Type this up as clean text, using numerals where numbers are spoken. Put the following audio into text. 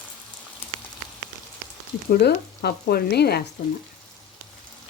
ఇప్పుడు పప్పుని వేస్తున్నా.